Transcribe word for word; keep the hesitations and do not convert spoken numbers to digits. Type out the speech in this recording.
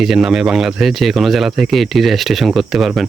নিজের নামে বাংলাদেশের যে কোনো জেলা থেকে এটি রেজিস্ট্রেশন করতে পারবেন।